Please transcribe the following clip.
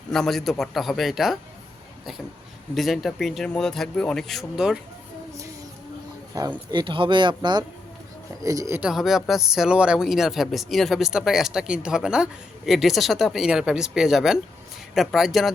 নামাজি দোপাট্টা হবে এটা। দেখেন ডিজাইনটা প্রিন্টের মধ্যে থাকবে, অনেক সুন্দর। হ্যাঁ, এটা হবে আপনার এই যে এটা হবে আপনার সালোয়ার এবং inner fabrics. Inner ফ্যাব্রিক্সটা আপনার এক্সট্রা কিনতে হবে না, এই ড্রেসের সাথে আপনি ইনার ফ্যাব্রিক্স পেয়ে যাবেন। এটা প্রাইস জানার।